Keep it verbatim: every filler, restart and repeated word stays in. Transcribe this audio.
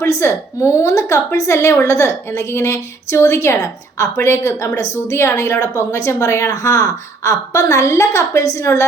Couples, മൂന്ന് couples അല്ലേ ഉള്ളത് എന്നൊക്കെ ഇങ്ങനെ ചോദിക്കുകയാണ്. അപ്പോഴേക്ക് നമ്മുടെ ശ്രുതിയാണെങ്കിൽ അവിടെ പൊങ്ങച്ചം പറയാണ്, ഹാ അപ്പം നല്ല കപ്പിൾസിനുള്ള.